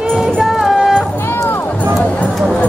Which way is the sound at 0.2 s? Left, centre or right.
Centre.